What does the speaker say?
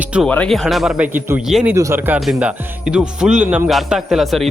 ಇಷ್ಟರವರೆಗೆ ಹಣ ಬರಬೇಕಿತ್ತು. ಏನಿದು ಸರ್ಕಾರದಿಂದ? ಇದು ಫುಲ್ ನಮ್ಗೆ ಅರ್ಥ ಆಗ್ತಿಲ್ಲ ಸರ್.